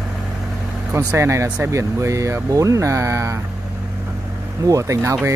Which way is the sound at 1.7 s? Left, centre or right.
Right.